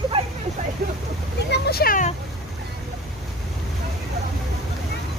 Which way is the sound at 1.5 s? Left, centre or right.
Left.